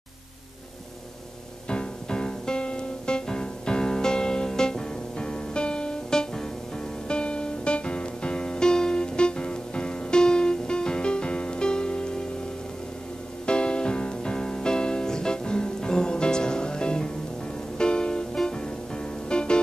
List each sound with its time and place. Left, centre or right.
1.7 s music: left
13.5 s music: left